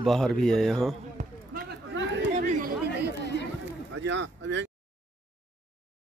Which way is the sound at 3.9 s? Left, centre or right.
Right.